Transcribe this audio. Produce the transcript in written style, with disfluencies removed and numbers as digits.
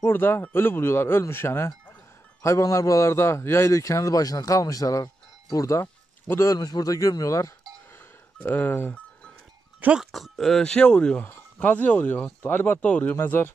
Burada ölü buluyorlar. Ölmüş yani. Hayvanlar buralarda yayılıyor, kendi başına kalmışlar burada. O da ölmüş, burada gömüyorlar. Çok şey uğruyor. Kazıya uğruyor. Tahribatta uğruyor mezar.